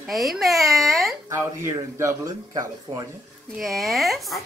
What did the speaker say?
Amen. Out here in Dublin, California. Yes.